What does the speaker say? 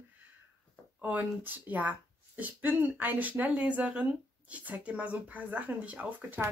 Und ja, ich bin eine Schnellleserin. Ich zeig dir mal so ein paar Sachen, die ich aufgetan